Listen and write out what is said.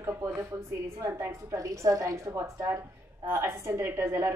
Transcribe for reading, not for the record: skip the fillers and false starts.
இருக்க போகுது full சீரீஸும். And thanks to Pradeep sir, thanks to Hotstar, assistant directors எல்லாரும்.